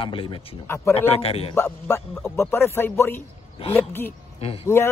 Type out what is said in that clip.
Làmb lay metti ci ñoom. Après lamb carrière. Ba pare fay bor yi. Leb gi. Ñaar.